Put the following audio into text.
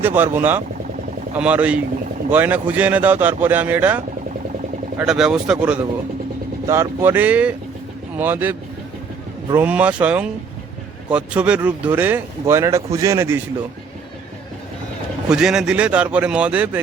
পারবো না, আমার ওই গয়না খুঁজে এনে দাও, তারপরে আমি এটা একটা ব্যবস্থা করে দেবো। তারপরে মহাদেব ব্রহ্মা স্বয়ং কচ্ছপের রূপ ধরে গয়নাটা খুঁজে এনে দিয়েছিল। খুঁজে এনে দিলে তারপরে মহাদেব।